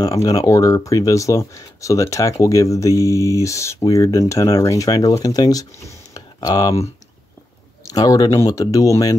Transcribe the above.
I'm gonna order PreVisla, so that TAC will give these weird antenna rangefinder looking things. I ordered them with the dual